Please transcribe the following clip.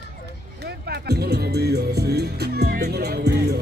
Tengo la vida así, tengo la vida.